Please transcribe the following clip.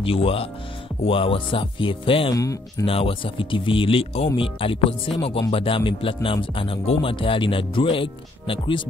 Wa Wasafi FM na Wasafi TV Lee Omi aliposema kwamba Diamond Platnumz ana ngoma tayari na Drake na Chris.